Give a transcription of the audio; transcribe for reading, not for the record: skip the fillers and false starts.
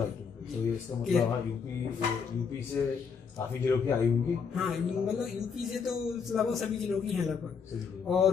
तो ये इसका मतलब हाँ, यूपी से काफ़ी जिलों की आई होंगी। हाँ, मतलब यूपी से तो लगभग सभी जिलों की हैं लगभग। और।